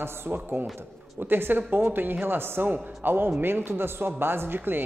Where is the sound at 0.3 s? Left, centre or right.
Right.